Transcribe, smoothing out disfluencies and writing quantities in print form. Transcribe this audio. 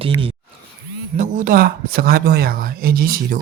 တီးနေနှစ်ဦးသားစကားပြောရာကအင်ကြီးစီတို့။